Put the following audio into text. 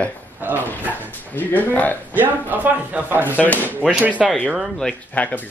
Oh, okay. Are you good, man? All right. Yeah, I'm fine. I'm fine. So where should we start? Your room? Like pack up your